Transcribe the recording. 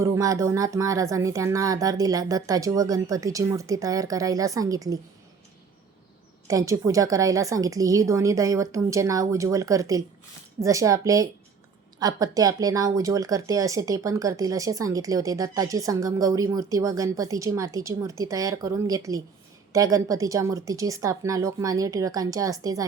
गुरु माधवनाथ महाराजांनी त्यांना आधार दिला. दत्ताची व गणपतीची मूर्ती तयार करायला सांगितली. त्यांची पूजा करायला सांगितली. ही दोन्ही दैवत तुमचे नाव उज्ज्वल करतील. जसे आपले अपत्य आपले नाव उज्ज्वल करते असे ते पण करतील असे सांगितले होते. दत्ताची संगमगौरी मूर्ती व गणपतीची मातीची मूर्ती तयार करून घेतली. त्या गणपतीच्या मूर्तीची स्थापना लोकमान्य टिळकांच्या हस्ते झाली.